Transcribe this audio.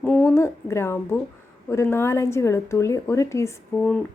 3 ഗ്രാമ്പു, ഒരു 4-5 വെളുത്തുള്ളി, 1 ടീസ്പൂൺ.